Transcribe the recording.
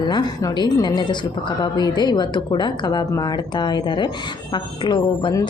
ನೋಡಿ, ನೆನ್ನೆದು ಸ್ವಲ್ಪ ಕಬಾಬು ಇದೆ, ಇವತ್ತು ಕೂಡ ಕಬಾಬ್ ಮಾಡ್ತಾ ಇದ್ದಾರೆ. ಮಕ್ಕಳು ಬಂದರೆ.